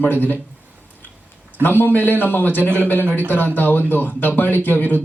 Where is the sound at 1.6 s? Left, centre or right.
Left.